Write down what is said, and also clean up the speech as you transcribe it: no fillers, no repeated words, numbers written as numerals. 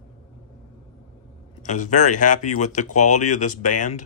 I was very happy with the quality of this band.